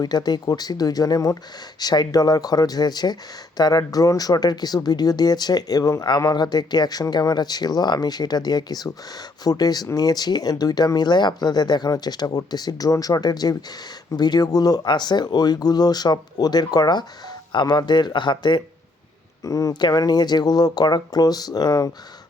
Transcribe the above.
দুইটাতেই করছি, দুইজনে মোট $60 খরচ হয়েছে। তারা ড্রোন শটের কিছু ভিডিও দিয়েছে এবং আমার হাতে একটি অ্যাকশন ক্যামেরা ছিল, আমি সেটা দিয়ে কিছু ফুটেজ নিয়েছি। দুইটা মিলাই আপনাদের দেখানোর চেষ্টা করতেছি। ড্রোন শটের যে ভিডিওগুলো আছে ওইগুলো সব ওদের করা, আমাদের হাতে ক্যামেরা নিয়ে যেগুলো করা ক্লোজ।